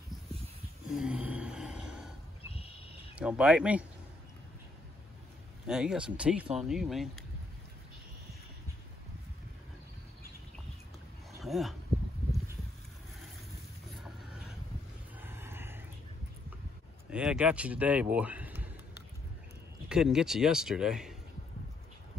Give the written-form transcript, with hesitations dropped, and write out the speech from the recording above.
You gonna bite me? Yeah, you got some teeth on you, man. Yeah. Yeah, I got you today, boy. I couldn't get you yesterday.